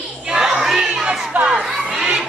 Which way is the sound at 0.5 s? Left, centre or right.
Centre.